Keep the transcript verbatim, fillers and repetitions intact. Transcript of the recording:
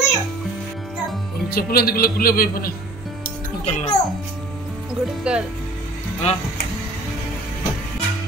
చెప్పులు ఎందుకు గుళ్ళో పోయి పని? Good girl.